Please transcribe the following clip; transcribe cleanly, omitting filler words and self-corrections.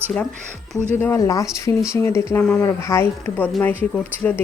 ছিলাম। পুজো দেওয়ার লাস্ট ফিনিশিংয়ে দেখলাম আমার ভাই একটু বদমাইশি করছিল।